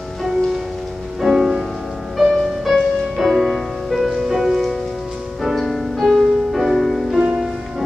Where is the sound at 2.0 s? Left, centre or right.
Centre.